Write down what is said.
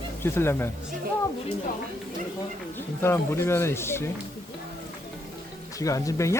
씻으려면. 신선한 물이면은 이씨. 지가 안진뱅이야?